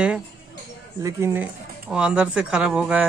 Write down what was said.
लेकिन वो अंदर से खराब हो गया।